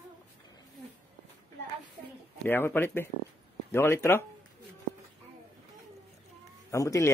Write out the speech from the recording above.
Di ako palit be. 2 ka litro. Ang botelya.